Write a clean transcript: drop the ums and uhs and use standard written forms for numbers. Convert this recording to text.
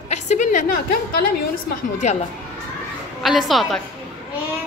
احسب لنا هنا كم قلم يونس محمود، يلا على صوتك. 2.